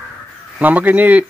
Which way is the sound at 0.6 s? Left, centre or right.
Right.